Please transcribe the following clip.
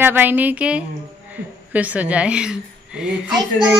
बहनी के खुश हो जाए। ये।